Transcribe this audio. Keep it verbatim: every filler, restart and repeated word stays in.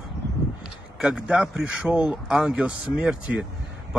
Когда пришел ангел смерти